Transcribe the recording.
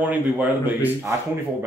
Warning, beware the beast. I-24.